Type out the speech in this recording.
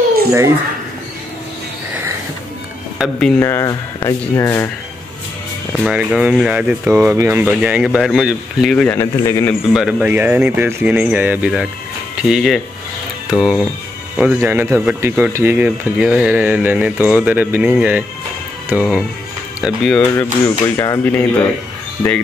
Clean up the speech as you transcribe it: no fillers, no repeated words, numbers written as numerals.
Guys अभी ना आज ना हमारे गांव में मिलाद है, तो अभी हम जाएंगे बाहर। मुझे फली को जाना था लेकिन अभी बाहर भाई आया नहीं तो इसलिए नहीं गया अभी तक, ठीक है। तो उधर जाना था पट्टी को, ठीक है, फलियाँ वगैरह लेने, तो उधर अभी नहीं गए। तो अभी और अभी कोई काम भी नहीं, तो देख।